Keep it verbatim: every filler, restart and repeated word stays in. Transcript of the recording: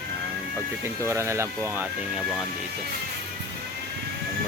Ang pagpipintura na lang po ang ating abangan dito.